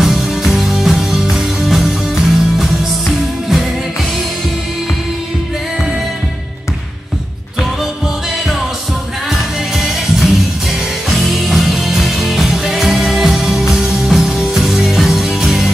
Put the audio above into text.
Es increíble, todopoderoso, grande, eres increíble. Existen las tinieblas.